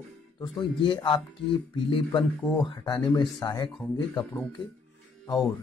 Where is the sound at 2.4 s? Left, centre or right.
Centre.